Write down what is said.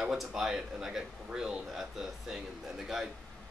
I went to buy it, and I got grilled at the thing, and the guy